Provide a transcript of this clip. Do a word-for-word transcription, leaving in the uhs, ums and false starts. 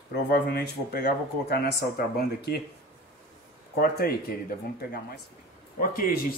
Provavelmente vou pegar, vou colocar nessa outra banda aqui. Corta aí, querida, vamos pegar mais. Ok, gente.